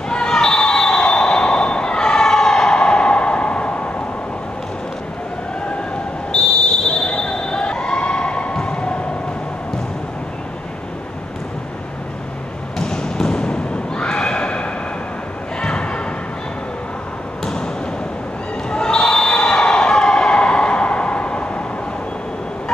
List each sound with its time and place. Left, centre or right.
0.1 s basketball bounce: centre
6.9 s basketball bounce: centre
12.7 s neigh: centre
15.6 s a sound: centre
18.7 s basketball bounce: centre